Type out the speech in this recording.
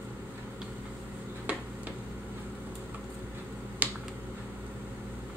(no speech)